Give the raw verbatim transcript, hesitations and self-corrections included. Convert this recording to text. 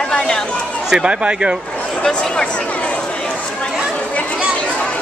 Bye-bye now. Say bye-bye, goat. Go see Horsey.